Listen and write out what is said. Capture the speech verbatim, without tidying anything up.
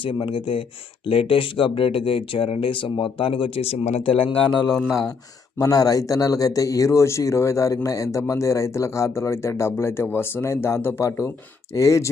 మనకైతే లేటెస్ట్గా అప్డేట్ అయితే ఇచ్చారండి. సో మొత్తానికి వచ్చేసి మన తెలంగాణలో ఉన్న మన రైతన్నలకైతే ఈ రోజు ఇరవై తారీఖున ఎంతమంది రైతుల ఖాతాలో అయితే డబ్బులు అయితే వస్తున్నాయి, దాంతోపాటు ఏ.